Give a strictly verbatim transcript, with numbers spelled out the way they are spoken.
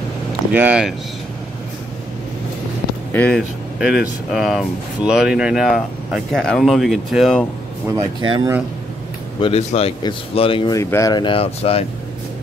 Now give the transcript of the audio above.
Guys, it is it is um, flooding right now. I can't. I don't know if you can tell with my camera, but it's like it's flooding really bad right now outside.